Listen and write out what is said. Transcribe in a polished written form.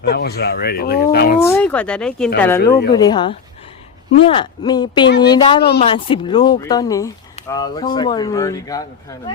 That one's not ready. โอ้ Look at that one's. ยกว่าจะได้กินแต่ละลูกดูดิคะเนี่ยมีปีนี้ได้ประมาณ10ลูกต้นนี้ Looks like they've already gotten kind of.